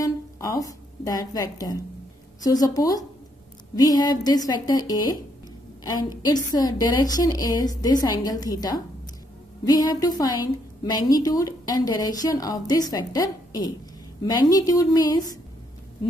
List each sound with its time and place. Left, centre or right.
0.0 s a woman's voice: centre